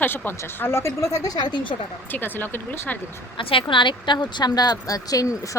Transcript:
650। আর লকেটগুলো থাকবে 350 টাকা। ঠিক আছে, লকেটগুলো 350। আচ্ছা, এখন আরেকটা হচ্ছে আমরা চেইন।